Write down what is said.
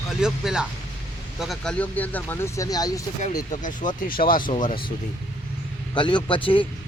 કલયુગ પહેલાં તો કે કલયુગની અંદર મનુષ્યની આયુષ્ય કેવડી? તો કે 100થી 125 વર્ષ સુધી. કલયુગ પછી.